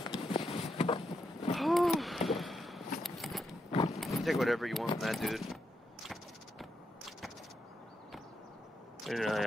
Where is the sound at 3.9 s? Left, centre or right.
Centre.